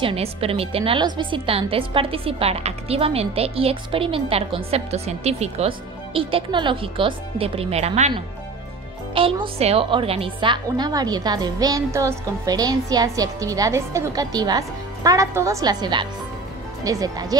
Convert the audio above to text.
Permiten a los visitantes participar activamente y experimentar conceptos científicos y tecnológicos de primera mano. El museo organiza una variedad de eventos, conferencias y actividades educativas para todas las edades, desde talleres.